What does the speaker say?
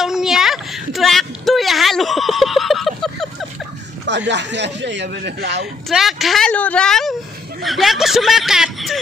Niya, truck tu ya halu. Padahal ya benar lau. Truck halu rang. Di' aku sumakat.